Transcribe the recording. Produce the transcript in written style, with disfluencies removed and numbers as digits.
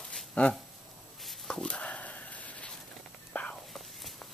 Huh? Cool.